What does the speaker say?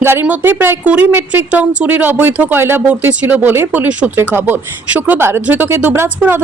গাড়ির মধ্যে প্রায় 20 মেট্রিক টন চুরির অবৈধ কয়লা ভর্তি ছিল বলে পুলিশ সূত্রে খবর। শুক্রবার ধৃতকে দুবরাজপুর।